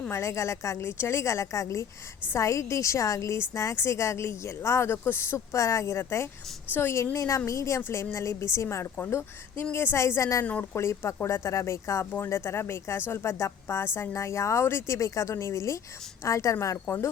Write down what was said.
ಮಳೆಗಾಲಕ್ಕಾಗಲಿ ಚಳಿಗಾಲಕ್ಕಾಗಲಿ side dish ಆಗಲಿ ಸ್ನ್ಯಾಕ್ಸಿಗಾಗಲಿ ಎಲ್ಲದಕ್ಕೂ ಸೂಪರಾಗಿರುತ್ತೆ. So ಎಣ್ಣೆನ ಮೀಡಿಯಮ್ ಫ್ಲೇಮ್ನಲ್ಲಿ ಬಿಸಿ ಮಾಡಿಕೊಂಡು ನಿಮಗೆ ಸೈಜನ್ನು ನೋಡ್ಕೊಳ್ಳಿ. ಪಕೋಡ ಥರ ಬೇಕಾ, ಬೋಂಡ ಥರ ಬೇಕಾ, ಸ್ವಲ್ಪ ದಪ್ಪ ಸಣ್ಣ ಯಾವ ರೀತಿ ಬೇಕಾದರೂ ನೀವಿಲ್ಲಿ ಆಲ್ಟರ್ ಮಾಡಿಕೊಂಡು.